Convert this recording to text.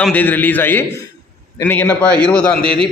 தேதி ரிலீஸ் ஆகி இன்றைக்கி என்னப்பா 20ஆம் தேதி.